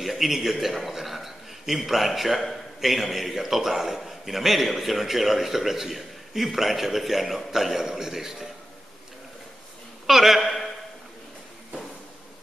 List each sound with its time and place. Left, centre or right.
0.0 s a man's voice: centre
10.0 s a man's voice: centre